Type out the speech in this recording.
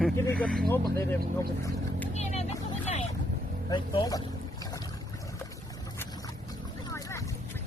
ที่นี่ก็งบเลยเดี๋ยวงบ นี่เนี่ยไม่ตัวใหญ่ ไอ้โต๊ะ